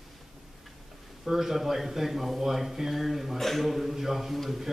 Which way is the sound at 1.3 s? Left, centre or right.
Centre.